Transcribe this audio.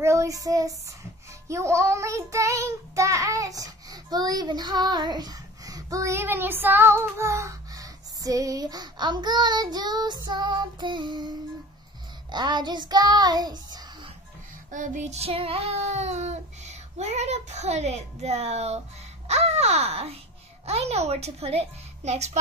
Really, sis? You only think that. Believe in heart. Believe in yourself. See, I'm gonna do something. I just got a beach chair out. Where to put it, though? Ah, I know where to put it. Next.